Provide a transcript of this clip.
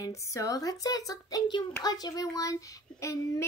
And so that's it. So thank you much, everyone. And